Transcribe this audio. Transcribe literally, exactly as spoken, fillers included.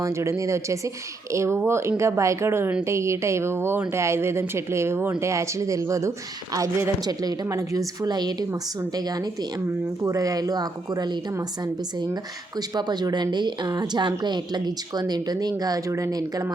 చూడండి. ఇది వచ్చేసి ఏవేవో ఇంకా బయకడ ఉంటే ఈట ఏవేవో ఉంటాయి, ఆయుర్వేదం చెట్లు ఏవేవో ఉంటాయి. యాక్చువల్లీ తెలియదు ఆయుర్వేదం చెట్లు గిట్ట మనకు యూస్ఫుల్ అయ్యేటివి మస్తు ఉంటాయి. కానీ కూరగాయలు ఆకుకూరలు గిట్ట మస్తు అనిపిస్తాయి. ఇంకా కుష్పాప చూడండి, జామకాయ ఎట్లా గిచ్చుకొని తింటుంది. ఇంకా చూడండి వెనకాల.